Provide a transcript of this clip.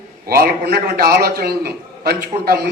వాళ్ళకు ఉన్నటువంటి ఆలోచనలను పంచుకుంటా.